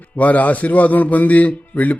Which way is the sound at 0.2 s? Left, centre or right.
Left.